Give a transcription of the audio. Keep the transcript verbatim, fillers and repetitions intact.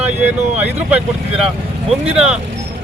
ಏನು ಐದು ರೂಪಾಯಿ ಕೊಡ್ತಿದ್ದೀರಾ, ಮುಂದಿನ.